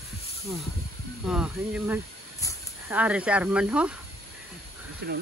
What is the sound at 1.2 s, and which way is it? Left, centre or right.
Speech, centre.